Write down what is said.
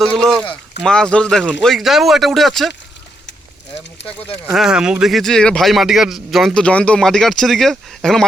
কতগুলো মাছ ধরছে দেখুন। ওই যাইবো একটা উঠে যাচ্ছে। হ্যাঁ হ্যাঁ, মুখ দেখিয়েছি। এখানে ভাই মাটি কাট, জয়ন্ত জয়ন্ত মাটি কাটছে দিকে এখনো।